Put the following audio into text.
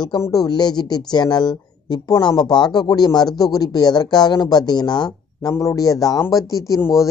Welcome to village tip channel. இப்போ நாம் பார்க்கக்கூடிய மருத்துவ குறிப்பு எதற்காகன்னு பார்த்தீங்கன்னா, நம்மளுடைய தாம்பத்தியத்தின் போது.